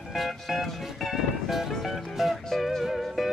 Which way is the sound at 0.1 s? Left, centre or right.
Centre.